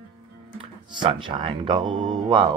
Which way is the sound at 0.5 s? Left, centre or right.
Right.